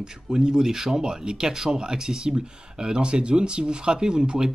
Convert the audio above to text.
Au niveau des chambres, les 4 chambres accessibles dans cette zone, si vous frappez, vous ne pourrez